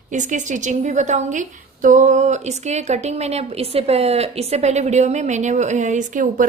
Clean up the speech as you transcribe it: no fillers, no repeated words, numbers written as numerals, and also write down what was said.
इसकी स्टिचिंग भी बताऊंगी। तो इसके कटिंग मैंने इससे पहले वीडियो में मैंने इसके ऊपर।